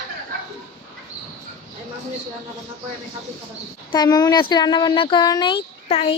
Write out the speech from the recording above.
তাই মামুনি আজকে রান্না বান্না করা নেই, তাই।